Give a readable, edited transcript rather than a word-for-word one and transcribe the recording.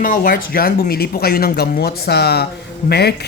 Mga warts dyan, bumili po kayo ng gamot sa Merck.